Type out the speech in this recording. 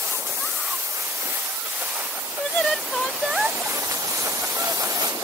Was it Fanta?